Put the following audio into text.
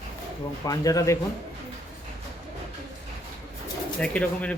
এবং পাঞ্জাটা দেখুন, একই রকমের।